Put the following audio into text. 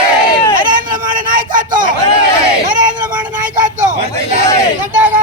నరేంద్ర మోడీ నాయకత్వం, నరేంద్ర మోడీ నాయకత్వం. నడ్డా.